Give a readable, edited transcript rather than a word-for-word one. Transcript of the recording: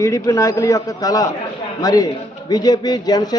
TDP నాయకుల యొక్క కళ మరి బీజేపీ జనసేన.